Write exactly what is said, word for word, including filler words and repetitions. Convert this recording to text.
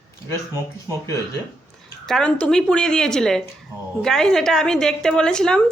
এটা smoky smoky হয়েছে। কারণ তুমি পুড়িয়ে দিয়েছিলে। ও। গাইজ, এটা আমি দেখতে বলেছিলাম।